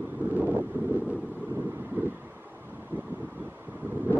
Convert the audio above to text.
(no speech)